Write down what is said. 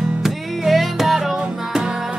The end, I don't mind.